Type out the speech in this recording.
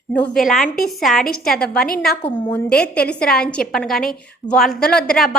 నువ్వెలాంటి sadist అదవ్వని నాకు ముందే తెలుసురా అని చెప్పాను. కానీ వదలొద్దురా.